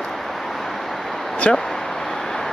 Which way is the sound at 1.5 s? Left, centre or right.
Left.